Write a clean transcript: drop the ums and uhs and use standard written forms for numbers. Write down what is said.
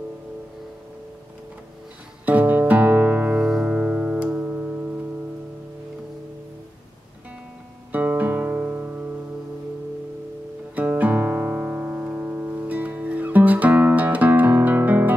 (no speech)